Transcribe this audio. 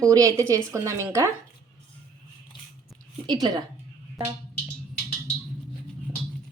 పూరి అయితే చేసుకుందాం. ఇంకా ఇట్లా రా.